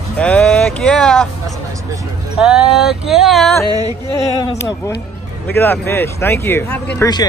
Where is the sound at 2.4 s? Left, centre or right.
Centre.